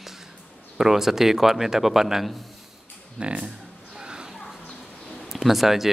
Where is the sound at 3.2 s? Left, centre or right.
Right.